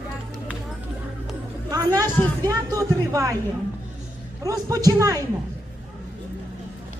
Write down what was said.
А наше свято триває. Розпочинаємо.